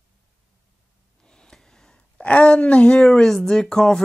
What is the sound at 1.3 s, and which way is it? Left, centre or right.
Snort, centre.